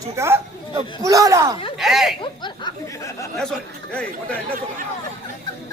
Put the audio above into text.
சுட்டா? புலோலா. ஏய், என்ன சொல்? ஏய், மொட்டை, என்ன சொல்ற?